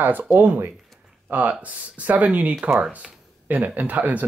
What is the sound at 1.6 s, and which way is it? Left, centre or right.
Speech, right.